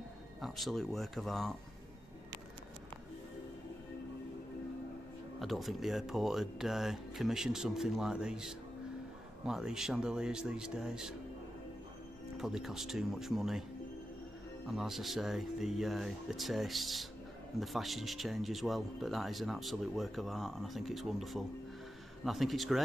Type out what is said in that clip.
Absolute work of art. I don't think the airport had commissioned something like these chandeliers these days. Probably cost too much money. And as I say, the tastes and the fashions change as well. But that is an absolute work of art, and I think it's wonderful. And I think it's great.